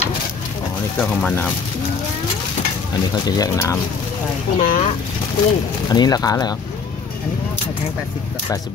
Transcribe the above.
อ๋อ นี่เครื่องของมันนะครับ อันนี้เขาจะแยกน้ำ ปูม้ากุ้ง อันนี้ราคาอะไรครับ อันนี้หอยแครง80 80